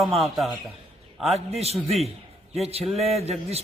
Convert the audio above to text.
આવતા હતા. આજ દી સુધી જે છેલ્લે જગદીશ.